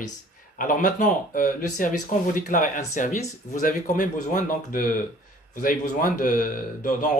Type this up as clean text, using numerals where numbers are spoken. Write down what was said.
Alors maintenant, le service, quand vous déclarez un service, vous avez quand même besoin donc de, vous avez besoin d'en.